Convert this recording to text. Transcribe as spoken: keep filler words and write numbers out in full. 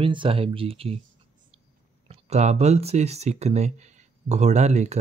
साहिब जी की। काबल से सिख ने घोड़ा लेकर।